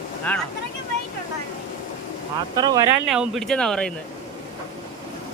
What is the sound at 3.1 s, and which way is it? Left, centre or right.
Speech, centre.